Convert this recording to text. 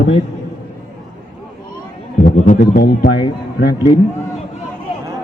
এবং ওখান থেকে বল পায় ফ্র্যাঙ্কলিন।